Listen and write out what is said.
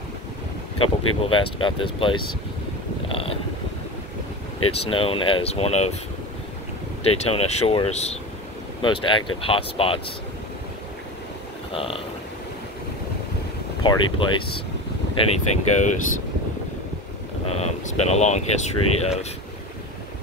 A couple people have asked about this place. It's known as one of Daytona Shores' most active hotspots. Party place, anything goes. It's been a long history of